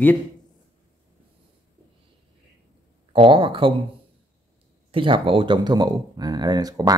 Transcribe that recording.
Viết có hoặc không thích hợp vào ô trống theo mẫu. Ở đây có ba.